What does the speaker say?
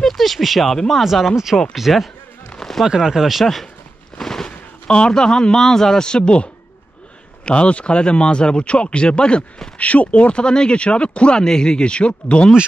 Müthiş bir şey abi. Manzaramız çok güzel. Bakın arkadaşlar. Ardahan manzarası bu. Daha doğrusu kalede manzara bu. Çok güzel. Bakın şu ortada ne geçiyor abi? Kura Nehri geçiyor. Donmuş.